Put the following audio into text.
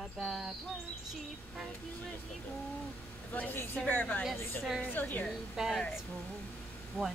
Baa, black sheep, have you any wool? She verified. Yes, sir. Still here. Three bags full. One.